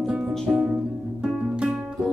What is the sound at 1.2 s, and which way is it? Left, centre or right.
Music, centre.